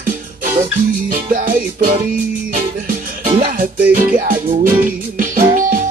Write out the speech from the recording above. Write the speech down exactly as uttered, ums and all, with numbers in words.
Maghihintay pa rin, lahat ay gagawin.